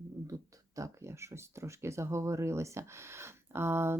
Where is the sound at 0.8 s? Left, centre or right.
Right.